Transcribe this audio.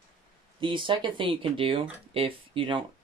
The second thing you can do if you don't